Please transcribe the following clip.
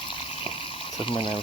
Це в мене.